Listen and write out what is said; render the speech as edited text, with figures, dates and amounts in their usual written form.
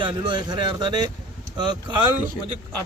आलेलो आहे. खऱ्या अर्थाने काल म्हणजे.